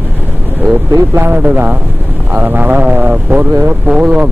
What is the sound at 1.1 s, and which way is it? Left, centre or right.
Speech, right.